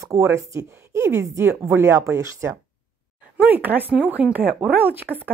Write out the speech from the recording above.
Скорости и везде вляпаешься. Ну и краснюхонькая Уралочка, с